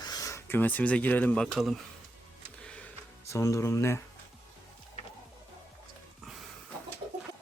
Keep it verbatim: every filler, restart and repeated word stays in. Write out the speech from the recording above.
Kümesimize girelim bakalım. Son durum ne?